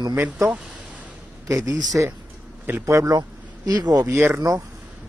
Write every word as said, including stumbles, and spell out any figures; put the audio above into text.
Monumento que dice el pueblo y gobierno.